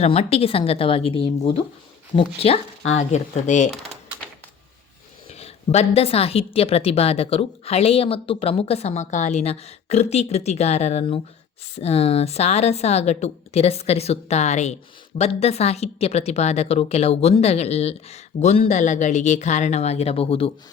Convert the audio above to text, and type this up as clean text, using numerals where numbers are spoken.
ಮಟ್ಟಿಗೆ ಸಂಗತವಾಗಿದೆ ಎಂಬುದು ಮುಖ್ಯ ಆಗಿರ್ತದೆ. ಬದ್ಧ ಸಾಹಿತ್ಯ ಪ್ರತಿಪಾದಕರು ಹಳೆಯ ಮತ್ತು ಪ್ರಮುಖ ಸಮಕಾಲೀನ ಕೃತಿಗಾರರನ್ನು ಸಾರಾಸಗಟು ತಿರಸ್ಕರಿಸುತ್ತಾರೆ. ಬದ್ಧ ಸಾಹಿತ್ಯ ಪ್ರತಿಪಾದಕರು ಕೆಲವು ಗೊಂದಲಗಳಿಗೆ ಕಾರಣವಾಗಿರಬಹುದು.